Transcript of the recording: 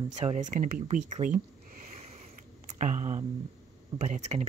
So it is going to be weekly, but it's going to